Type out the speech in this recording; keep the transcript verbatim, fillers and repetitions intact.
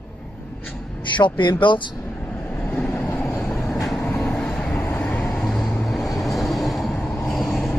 Shop being built.